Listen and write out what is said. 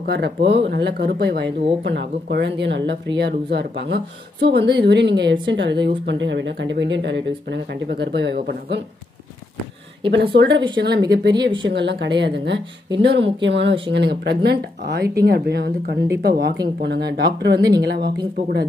உட்கார்றப்போ நல்லா கருப்பை வாய் வந்து ஓப்பன் ஆகும், குழந்தையும் நல்லா ஃப்ரீயாக லூஸாக இருப்பாங்க. ஸோ வந்து இதுவரை நீங்கள் western toilet use பண்ணுறீங்க அப்படின்னா கண்டிப்பாக Indian toilet use பண்ணுங்க, கண்டிப்பாக கருப்பை வாய் ஓப்பன் ஆகும். இப்போ நான் சொல்கிற விஷயங்கள்லாம் மிகப்பெரிய விஷயங்கள்லாம் கிடையாதுங்க. இன்னொரு முக்கியமான விஷயங்க, நீங்கள் ப்ரெக்னென்ட் ஆயிட்டீங்க அப்படின்னா வந்து கண்டிப்பாக வாக்கிங் போகணுங்க. டாக்டர் வந்து நீங்களாம் வாக்கிங் போகக்கூடாது.